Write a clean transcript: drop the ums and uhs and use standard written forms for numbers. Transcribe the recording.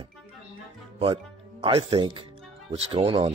But I think what's going on.